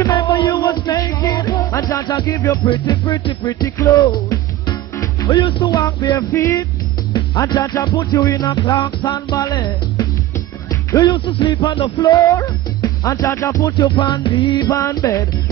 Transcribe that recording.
Remember you was naked, and Jah Jah give you pretty, pretty, pretty clothes. You used to walk bare feet, and Jah Jah put you in a Clarks and ballet. You used to sleep on the floor, and Jah Jah put you on divan bed.